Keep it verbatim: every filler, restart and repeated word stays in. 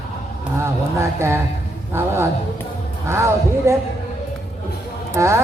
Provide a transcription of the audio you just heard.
อ่าหัวหน้าแกเอาไว้ก่อน เอาทีเด็ด อ่า